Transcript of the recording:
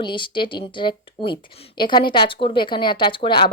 Listed interact with, এখানে touch করবে। এখানে টাচ করে আবার।